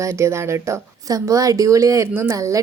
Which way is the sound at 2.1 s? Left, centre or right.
Right.